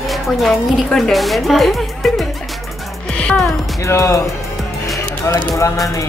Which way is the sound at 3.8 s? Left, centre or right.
Left.